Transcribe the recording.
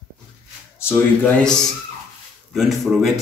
So you guys, don't forget.